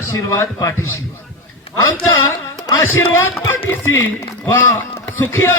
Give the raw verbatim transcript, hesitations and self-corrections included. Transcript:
आशीर्वाद पाठीशी, आमचा आशीर्वाद पाठीशी, व्हा सुखी.